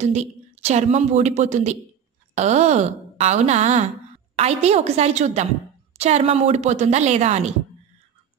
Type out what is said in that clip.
చర్మం ఊడిపోతుంది. ఓ అవునా? అయితే ఒకసారి చూద్దాం చర్మం ఊడిపోతుందా లేదా అని.